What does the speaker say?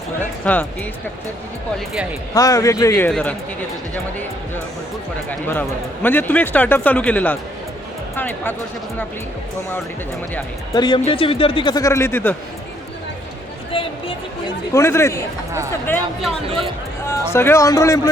ती स्ट्रक्चरची जी क्वालिटी आहे, वेगवेगळी आहे जरा. किमती देतो, त्याच्यामध्ये भरपूर फरक आहे. बरोबर. म्हणजे तुम्ही एक स्टार्टअप चालू केलेला आहात? हा, नाही, 5 वर्षापासून आपली फर्म ऑलरेडी त्याच्यामध्ये आहे. तर एमबीएचे विद्यार्थी कसं करायला तिथं? कोणीच नाही. सगळे आमचे ऑनरोल. सगळे on roll.